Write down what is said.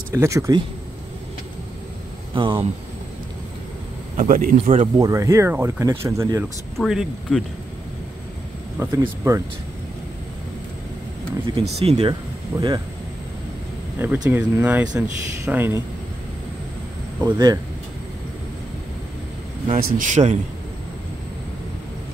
Electrically, I've got the inverter board right here. All the connections on there looks pretty good. Nothing is burnt. If you can see in there, but yeah, everything is nice and shiny over there. Nice and shiny.